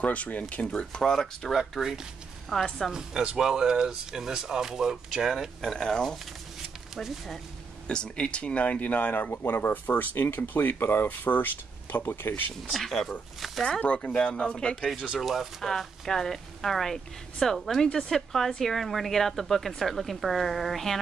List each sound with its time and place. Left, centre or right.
0.0 s speech: left
0.7 s speech: left
1.1 s speech: centre
1.6 s speech: centre
2.5 s speech: centre
2.9 s a woman's voice: centre
5.6 s speech: centre
7.8 s speech: left
11.1 s speech: left
12.7 s speech: centre
13.7 s speech: left
15.1 s a woman's voice: centre